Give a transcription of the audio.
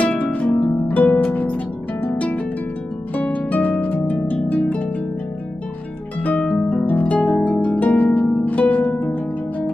(no speech)